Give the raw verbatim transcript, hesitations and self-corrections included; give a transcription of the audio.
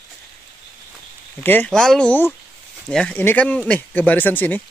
Oke, lalu ya ini kan nih ke barisan sini.